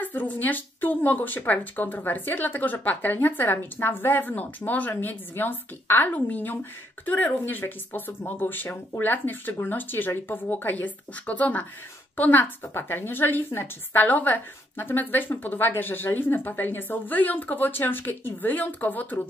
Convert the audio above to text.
Również tu mogą się pojawić kontrowersje, dlatego że patelnia ceramiczna wewnątrz może mieć związki aluminium, które również w jakiś sposób mogą się ulatniać, w szczególności jeżeli powłoka jest uszkodzona. Ponadto patelnie żeliwne czy stalowe. Natomiast weźmy pod uwagę, że żeliwne patelnie są wyjątkowo ciężkie i wyjątkowo trudne.